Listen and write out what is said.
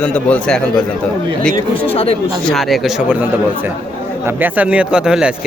পর্যন্ত বলছে এখন পর্যন্ত? 2100 পর্যন্ত বলছে। আর বেচার নিয়ত কত হলে আজকে?